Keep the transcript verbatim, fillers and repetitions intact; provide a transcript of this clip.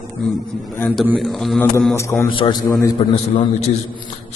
And the one of the most common steroids given is prednisolone, which is.